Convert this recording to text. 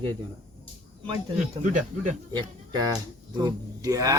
দিও না। দুটা দুটা। একটা, দুটা।